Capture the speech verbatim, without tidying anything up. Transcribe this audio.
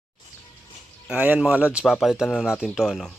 Ayan mga lods, papalitan na natin to, no.